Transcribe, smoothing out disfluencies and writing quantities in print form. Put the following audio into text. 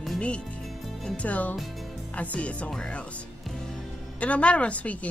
Unique until I see it somewhere else. In a matter of speaking,